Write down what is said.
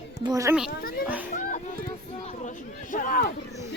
Боже мій.